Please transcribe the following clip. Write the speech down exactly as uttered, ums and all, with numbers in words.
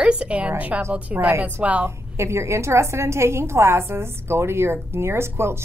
Right, and travel to them right. as well. If you're interested in taking classes, go to your nearest quilt